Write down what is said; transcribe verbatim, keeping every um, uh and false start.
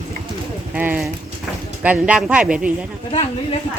เออ กันดังไพ่แบบนี้แล้วเนาะ กระด้างนี้เลย.